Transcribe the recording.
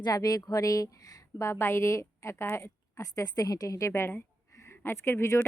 যাবে ঘরে বা বাইরে একা আস্তে আস্তে হেঁটে হেঁটে বেড়ায়। আজকের ভিডিওটা।